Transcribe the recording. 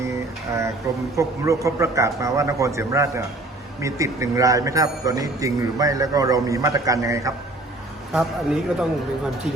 กรมควบคุมโรคเขาประกาศมาว่านครศรีธรรมราชเนี่ยมีติดหนึ่งรายไม่ทราบตอนนี้จริงหรือไม่แล้วก็เรามีมาตรการยังไงครับ ครับ อันนี้ก็ต้องเป็นความจริง